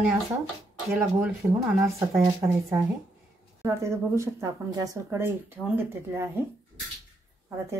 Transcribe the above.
आणि असं याला गोल फिरवून अनारसा तयार करायचा आहे. आता इथं बघू शकता आपण गॅसवर कढई ठेवून घेतलेली आहे. आता ते.